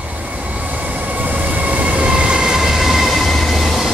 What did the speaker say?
(no speech)